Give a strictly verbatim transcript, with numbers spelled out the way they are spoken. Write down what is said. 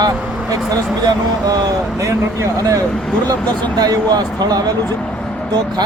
એક સરસ મજાનું અ, નયનરમ્ય અને દુર્લભ દર્શન થાય એવું આ સ્થળ આવેલું છે. તો ખાસ.